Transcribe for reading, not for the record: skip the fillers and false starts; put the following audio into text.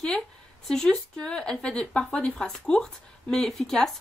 C'est juste qu'elle fait parfois des phrases courtes, mais efficaces.